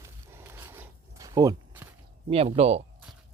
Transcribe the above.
พูน เมียบักโด